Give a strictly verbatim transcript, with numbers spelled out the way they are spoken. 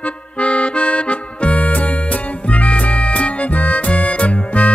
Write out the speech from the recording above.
(no speech)